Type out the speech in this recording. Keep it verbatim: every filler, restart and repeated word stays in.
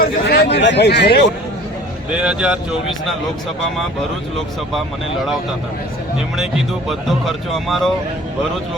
બે હજાર ચોવીસના લોકસભામાં ભરૂચ લોકસભા મને લડાવતા હતા. એમણે કીધું, બધો ખર્ચો અમારો, ભરૂચ.